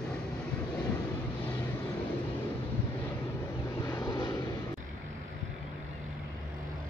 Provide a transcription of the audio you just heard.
(no speech)